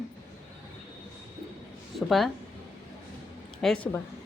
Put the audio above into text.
Subha, A Subha.